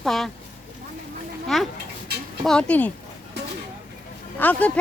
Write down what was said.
ปลา ฮะ บ่เอาตินี่ เอาคือ